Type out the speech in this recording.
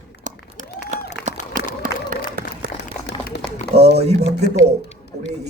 이 밖에도 우리.